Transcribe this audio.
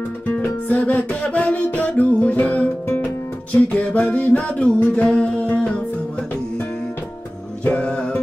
Sɛbɛkɛbali tɛ duja, cikɛbali na duja, famali duja.